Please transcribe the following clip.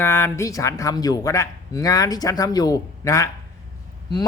านที่ฉันทำอยู่ก็ได้ งานที่ฉันทำอยู่นะฮะ